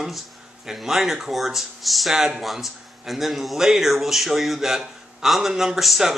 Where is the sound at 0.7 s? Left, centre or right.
Centre.